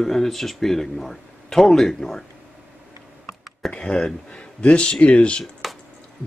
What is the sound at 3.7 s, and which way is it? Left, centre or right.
Speech, centre.